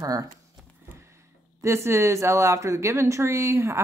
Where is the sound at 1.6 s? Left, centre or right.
Right.